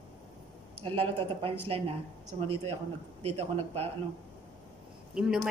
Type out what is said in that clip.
Lalo tato punchline na. So dito ako nagpa ano. Ngem no.